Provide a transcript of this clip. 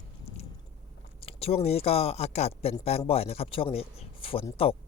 ช่วงนี้ก็อากาศเปลี่ยนแปลงบ่อยนะครับ ช่วงนี้ฝนตก